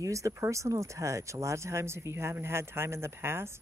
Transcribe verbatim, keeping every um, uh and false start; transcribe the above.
Use the personal touch. A lot of times if you haven't had time in the past,